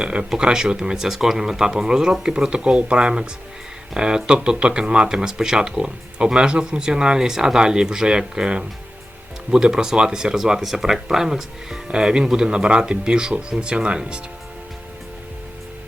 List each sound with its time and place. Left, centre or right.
0.0 s speech: centre